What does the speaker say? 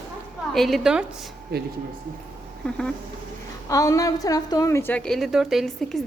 54. 52 burası. Aa, onlar bu tarafta olmayacak. 54, 58.